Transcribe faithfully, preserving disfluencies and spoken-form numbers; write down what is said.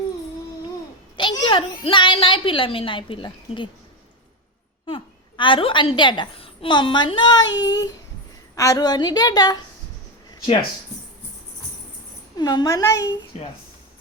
Thank you आरू. नाही नाही पिला मी, नाही पिला. घे. हां, आरू आणि डॅडा. मम्मा नाही. आरू आणि डॅडा. चेस. मम्मा नाही. चेस.